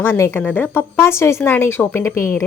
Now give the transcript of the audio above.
വന്നേക്കുന്നത്. പപ്പാസ് ചോയ്സ് എന്നാണ് ഈ ഷോപ്പിന്റെ പേര്.